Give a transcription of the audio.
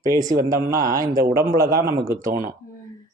பேசி வந்தோம்னா இந்த உடம்புல தான் நமக்கு தோணும்.